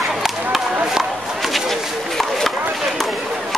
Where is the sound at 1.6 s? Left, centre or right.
Centre.